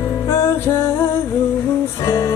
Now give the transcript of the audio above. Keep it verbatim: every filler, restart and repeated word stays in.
洱海如风。